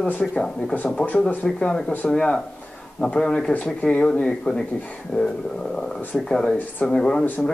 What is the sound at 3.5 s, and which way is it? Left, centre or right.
Speech, left.